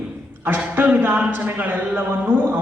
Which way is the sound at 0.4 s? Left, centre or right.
Right.